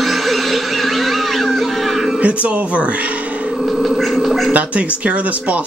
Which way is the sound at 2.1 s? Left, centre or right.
Right.